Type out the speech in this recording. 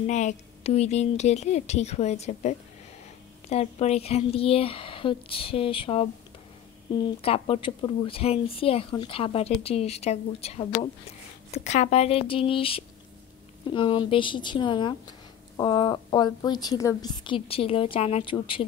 না, 1-2 দিন গেলে ঠিক হয়ে যাবে। তারপর এখান দিয়ে হচ্ছে সব কাপড় চোপড় গুছাই নিছি। এখন খাবারের জিনিসটা গুছাবো। তো খাবারের জিনিস বেশি ছিল না, অল্পই ছিল। বিস্কিট ছিল, চানাচুর ছিল।